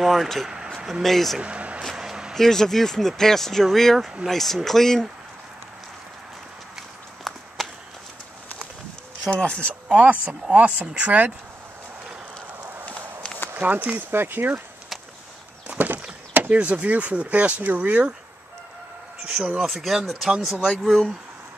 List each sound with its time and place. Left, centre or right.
0.0 s speech: centre
1.4 s a sound: right
1.8 s a sound: centre
2.3 s speech: centre
7.3 s walk: centre
9.4 s speech: centre
9.8 s speech: right
13.5 s speech: right
15.6 s a sound: right
16.3 s speech: right
19.2 s speech: centre
19.6 s speech: centre
20.8 s speech: centre